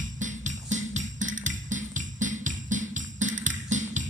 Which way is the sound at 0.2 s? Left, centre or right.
Right.